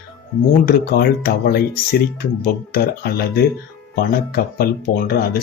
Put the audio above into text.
மூன்று கால் தவளை, சிரிக்கும் புத்தர் அல்லது பணக்கப்பல் போன்ற அது.